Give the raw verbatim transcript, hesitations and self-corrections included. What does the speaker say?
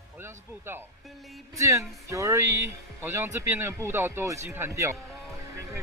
好像是步道。之前九二一，好像这边那个步道都已经坍掉。